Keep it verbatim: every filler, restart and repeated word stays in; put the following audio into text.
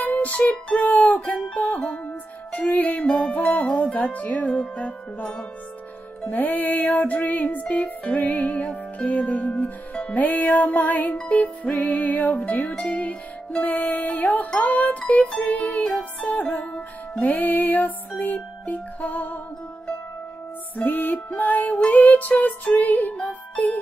Friendship, broken bonds, dream of all that you have lost. May your dreams be free of killing, may your mind be free of duty, may your heart be free of sorrow, may your sleep be calm. Sleep, my witcher's dream of peace.